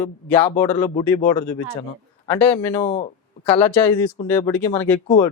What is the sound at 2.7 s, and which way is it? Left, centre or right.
Speech, centre.